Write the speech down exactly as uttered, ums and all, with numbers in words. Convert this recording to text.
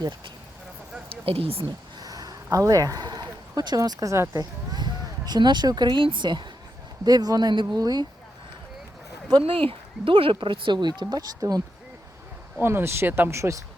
Гірки різні. Але хочу вам сказати, що наші українці, де б вони не були, вони дуже працьовиті. Бачите, он, он ще там щось.